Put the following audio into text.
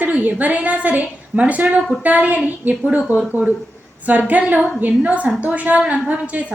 ఎవరైనా సరే మనుషులలో పుట్టాలి అని ఎప్పుడూ కోరుకోడు. స్వర్గంలో ఎన్నో సంతోషాలను అనుభవించే.